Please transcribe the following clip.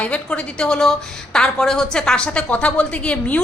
Private করে দিতে হলো। তারপরে হচ্ছে তার সাথে কথা বলতে গিয়ে মিউট।